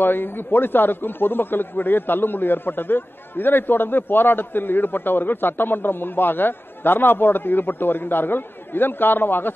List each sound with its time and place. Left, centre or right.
0.0 s a man's voice: left